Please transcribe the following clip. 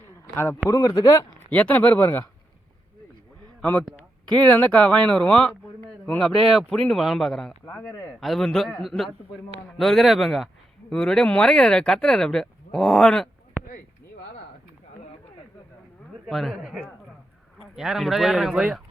அதை பிடுங்கிறதுக்கு எத்தனை பேர் பாருங்க. நம்ம கீழே இருந்து வாங்கின்னு வருவோம். இவங்க அப்படியே புடிங்கிட்டு போகலான்னு பார்க்குறாங்க. அது வந்து இந்த இருக்கிற பாருங்க, இவருடைய முறைக்கிறாரு, கத்துறாரு அப்படியே ஓடு பாருங்க. ஏற முடியாது, போய்.